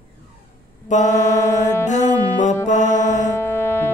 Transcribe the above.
Pa dha ma pa.